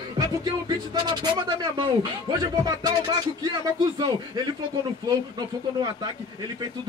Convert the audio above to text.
É porque o beat tá na palma da minha mão. Hoje eu vou matar o Marco, que é mó cuzão. Ele focou no flow, não focou no ataque. Ele fez tudo.